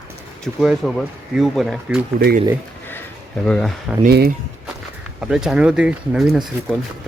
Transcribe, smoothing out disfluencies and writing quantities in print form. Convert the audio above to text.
चिकू आहे सोबत, पिऊ पण आहे. पिऊ पुढे गेले. हे बघा. आणि आपल्या चॅनलवरती नवीन असेल कोण.